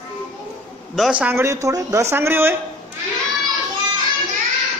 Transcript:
10 આંગળીઓ થોડે, 10 આંગળી હોય.